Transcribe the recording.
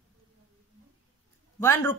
1.